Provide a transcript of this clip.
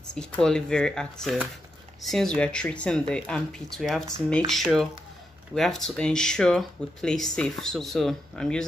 It's equally very active. Since we are treating the armpit, we have to make sure, we have to ensure we play safe. So I'm using